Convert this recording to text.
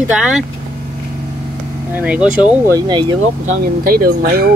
Ta? Cái này có số rồi, cái này dương út sao nhìn thấy đường mày.